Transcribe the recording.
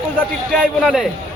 উপজাতি ট্রাইব্যুনালে।